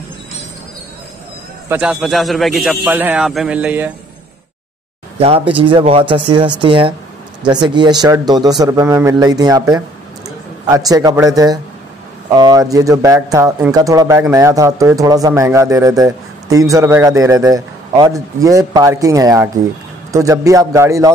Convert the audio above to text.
50-50 रुपए की चप्पल है यहाँ पे मिल रही है। यहाँ पे चीज़ें बहुत सस्ती सस्ती हैं, जैसे कि ये शर्ट 200-200 रुपये में मिल रही थी यहाँ पे, अच्छे कपड़े थे। और ये जो बैग था, इनका थोड़ा बैग नया था तो ये थोड़ा सा महंगा दे रहे थे, 300 रुपये का दे रहे थे। और ये पार्किंग है यहाँ की, तो जब भी आप गाड़ी लाओ।